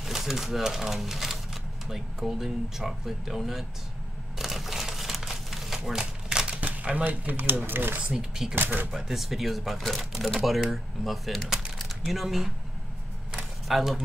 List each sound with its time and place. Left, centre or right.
0.0 s speech: centre
4.4 s a sound: centre
5.9 s speech: centre; by 8.0 s right
8.0 s speech: centre
8.5 s speech: right
8.9 s speech: centre
13.7 s speech: centre